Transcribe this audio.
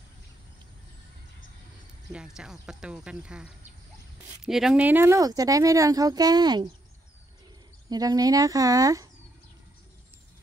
อยากจะออกประตูกันค่ะ อยู่ตรงนี้นะลูกจะได้ไม่โดนเขาแกล้ง อยู่ตรงนี้นะคะ